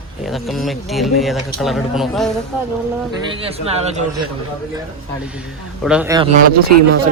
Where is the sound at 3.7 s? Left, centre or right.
Right.